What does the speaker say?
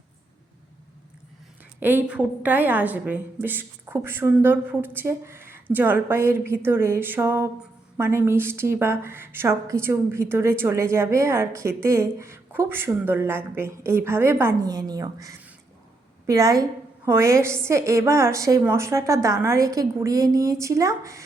এই ফুটটাই আসবে। বেশ খুব সুন্দর ফুটছে। জলপাইয়ের ভিতরে সব মানে মিষ্টি বা সব কিছু ভিতরে চলে যাবে আর খেতে খুব সুন্দর লাগবে। এইভাবে বানিয়ে নিও। প্রায় হয়ে এসছে। এবার সেই মশলাটা দানা রেখে গুঁড়িয়ে নিয়েছিলাম।